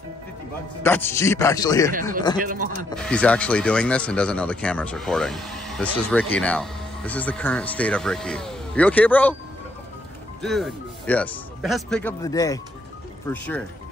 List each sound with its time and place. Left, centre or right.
0.8 s a man's voice: centre
2.4 s speech: right
2.9 s speech: centre
10.4 s speech: centre